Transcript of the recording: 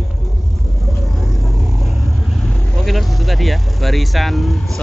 Oke lur, itu tadi ya barisan.